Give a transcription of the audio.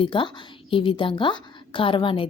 ఈ విధంగా కర్వ్ అనేది.